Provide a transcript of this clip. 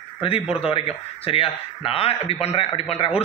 பிரதீப் பொறுத்த வரைக்கும். சரியா? நான் இப்படி பண்ணுறேன், அப்படி பண்ணுறேன். ஒரு